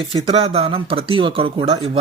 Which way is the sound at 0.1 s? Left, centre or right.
Right.